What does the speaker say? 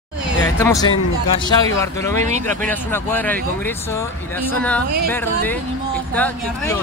Estamos en Callao y Bartolomé Mitre, apenas una cuadra del Congreso, y la zona verde está que explota.